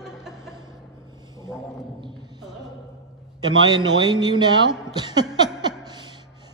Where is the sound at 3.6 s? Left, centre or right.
Centre.